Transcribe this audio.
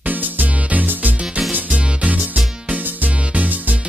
(no speech)